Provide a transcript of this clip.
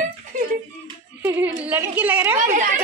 लड़की लग रहा है।